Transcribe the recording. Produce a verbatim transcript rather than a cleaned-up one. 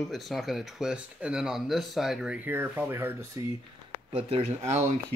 It's not gonna twist. And then on this side right here, probably hard to see, but there's an Allen key.